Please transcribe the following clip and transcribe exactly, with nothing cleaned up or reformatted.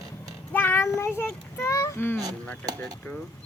జామ చెట్టు. ఉమ్. నిమ్మకాయ చెట్టు.